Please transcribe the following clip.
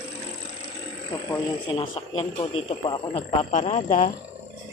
Ito po yung sinasakyan ko. Dito po ako nagpaparada.